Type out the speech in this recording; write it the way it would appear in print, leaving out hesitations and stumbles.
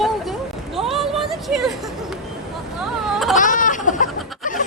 Oldu? Ne olmadı ki? Aa.